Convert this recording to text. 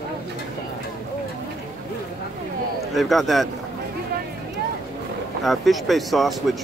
They've got that fish-based sauce, which